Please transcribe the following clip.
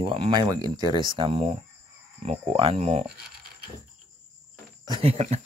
Wa may mag-interest nga mo kuan mo.